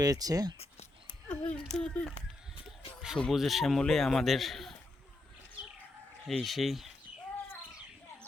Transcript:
রয়েছে সবুজ শ্যামলে আমাদের এই সেই।